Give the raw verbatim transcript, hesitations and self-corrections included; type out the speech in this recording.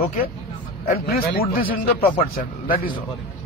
Okay, and please put this in the proper channel. That is all.